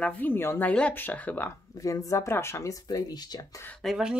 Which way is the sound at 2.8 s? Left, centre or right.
Left.